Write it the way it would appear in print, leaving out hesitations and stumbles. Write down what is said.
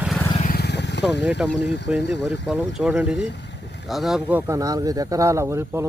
మొత్తం నీట మునిగిపోయింది వరి పొలం. చూడండి, ఇది దాదాపుగా ఒక 4-5 ఎకరాల వరి పొలం.